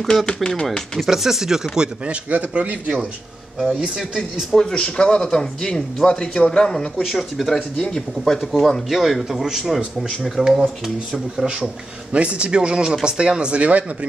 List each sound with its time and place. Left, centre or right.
0.3 s speech: centre
0.9 s speech: centre
2.2 s a man's voice: right
4.6 s speech: centre
7.0 s speech: centre
11.4 s a man's voice: right